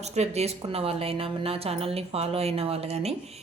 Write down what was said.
Subscribe చేసుకున్న వాళ్ళైనా, నా ఛానల్ని ఫాలో అయిన వాళ్ళు కానీ.